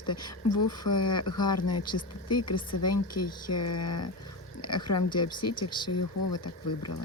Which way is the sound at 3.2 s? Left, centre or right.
Left.